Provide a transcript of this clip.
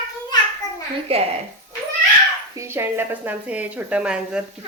ठीक आहे. फिश आणल्यापासून आमचं हे छोटं मांजर.